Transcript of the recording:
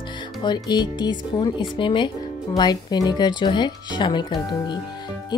और 1 टीस्पून इसमें मैं वाइट विनेगर जो है शामिल कर दूँगी। इन।